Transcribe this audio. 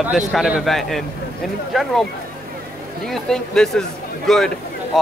This kind of event, and in general, do you think this is good?